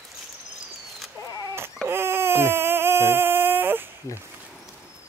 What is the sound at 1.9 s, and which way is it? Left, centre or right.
Baby cry, right.